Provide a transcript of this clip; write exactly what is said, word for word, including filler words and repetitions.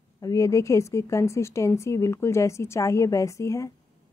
अब ये देखिए, इसकी कंसिस्टेंसी बिल्कुल जैसी चाहिए वैसी है।